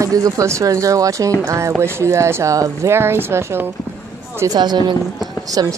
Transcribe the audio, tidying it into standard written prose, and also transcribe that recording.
My Google Plus friends are watching, I wish you guys a very special 2017.